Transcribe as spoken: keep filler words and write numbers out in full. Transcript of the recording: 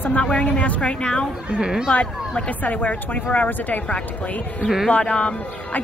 I'm not wearing a mask right now, Mm-hmm. but like I said, I wear it twenty-four hours a day practically. Mm-hmm. But um, I